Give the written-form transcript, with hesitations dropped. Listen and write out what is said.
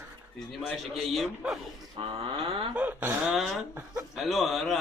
Ти знімаєш, як я їм? А? А? Алло, ара.